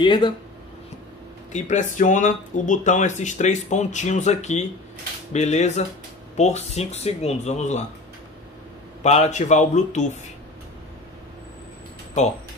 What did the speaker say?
Esquerda e pressiona o botão, esses três pontinhos aqui, beleza? Por 5 segundos, vamos lá. Para ativar o Bluetooth. Ó,